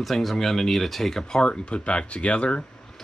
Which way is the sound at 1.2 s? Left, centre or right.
Left.